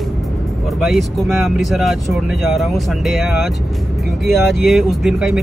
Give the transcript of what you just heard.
और भाई इसको मैं अमृतसर आज छोड़ने जा रहा हूँ, संडे है आज, क्योंकि आज ये उस दिन का ही।